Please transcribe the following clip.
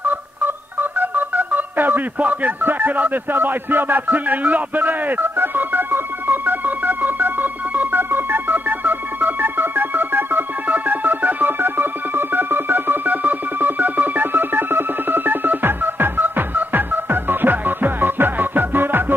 Every fucking second on this MIC, I'm absolutely loving it. Check, check, check, check it out.